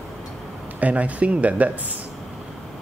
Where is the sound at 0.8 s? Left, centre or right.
Right.